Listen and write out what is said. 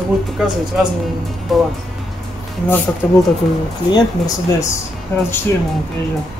Будет показывать разный баланс. У нас как-то был такой клиент, Мерседес, раза 4, наверное, приезжал.